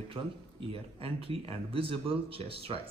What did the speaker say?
Lateral air entry and visible chest rise.